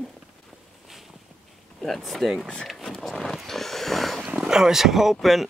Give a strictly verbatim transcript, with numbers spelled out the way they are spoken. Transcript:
That stinks. I was hoping